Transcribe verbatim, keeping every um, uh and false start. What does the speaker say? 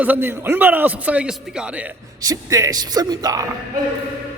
선생님 얼마나 속상하겠습니까? 네. 십 대 십삼입니다.